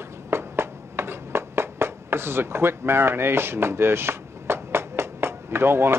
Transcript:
This is a quick marination dish. You don't want to